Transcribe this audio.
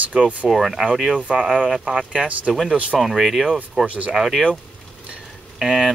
Go for an audio podcast. The Windows Phone Radio, of course, is audio. And